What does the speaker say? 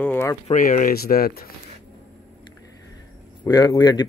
So our prayer is that we are.